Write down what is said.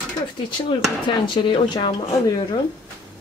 Köfte için uygun tencereyi ocağıma alıyorum.